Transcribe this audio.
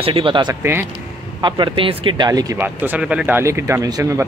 बता सकते हैं। अब करते हैं इसके डाले की बात। तो सबसे पहले डाले की डायमेंशन में।